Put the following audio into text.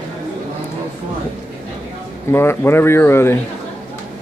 Whenever you're ready.